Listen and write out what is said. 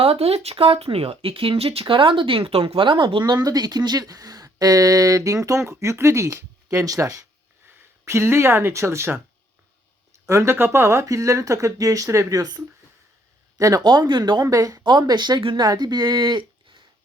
Da çıkartmıyor. İkinci çıkaran da Ding Dong var ama bunların da ikinci Ding Dong yüklü değil gençler. Pilli yani çalışan. Önde kapağı var. Pillerini takıp değiştirebiliyorsun. Yani 10 günde 15 15 günlerde bir.